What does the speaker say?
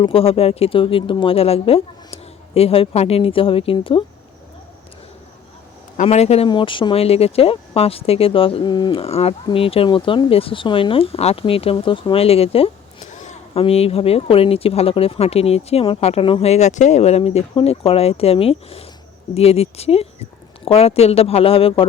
ফুলকো হবে আর খেতেও কিন্তু মজা লাগবে। এইভাবে ফাটিয়ে নিতে হবে কিন্তু। আমার এখানে মোট সময় লেগেছে 5 থেকে 8 মিনিটের মতন, বেশি সময় নয়, 8 মিনিটের মতো সময় লেগেছে। আমি এইভাবে করে নিচ্ছি, ভালো করে ফাটিয়ে নিয়েছি। আমার ফাটানো হয়ে গেছে। এবার আমি দেখুন এই কড়াইতে আমি দিয়ে দিচ্ছি। কড়া তেলটা ভালোভাবে গরম।